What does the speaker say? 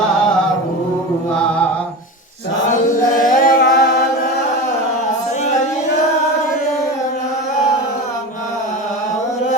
সাল্লি।